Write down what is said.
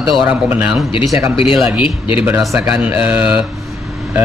Orang pemenang. Jadi saya akan pilih lagi. Jadi berdasarkan